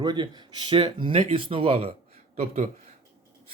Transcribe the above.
Ще не існувало. Тобто